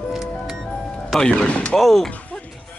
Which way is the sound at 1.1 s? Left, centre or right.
Centre.